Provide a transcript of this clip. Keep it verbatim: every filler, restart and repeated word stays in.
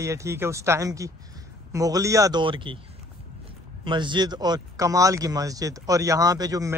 है, ठीक है, उस टाइम की मुगलिया दौर की मस्जिद और कमाल की मस्जिद। और यहाँ पे जो।